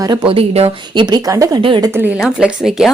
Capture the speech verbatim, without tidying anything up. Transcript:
பொது இடம், இப்படி கண்ட கண்ட இடத்துல எல்லாம் ஃபிளெக்ஸ் வைக்க.